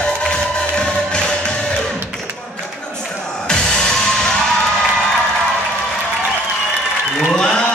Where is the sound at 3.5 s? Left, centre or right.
Centre.